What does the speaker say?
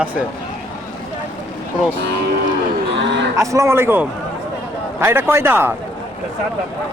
আছে ক্রস। আসসালামু আলাইকুম ভাই, এটা কয় দাঁত?